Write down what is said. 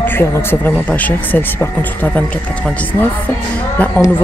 Cuir, donc c'est vraiment pas cher. Celles-ci par contre sont à 24,99. Là en nouveau.